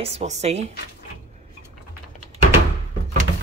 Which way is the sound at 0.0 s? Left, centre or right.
Right.